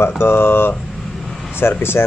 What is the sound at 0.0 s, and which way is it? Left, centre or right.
Speech, left.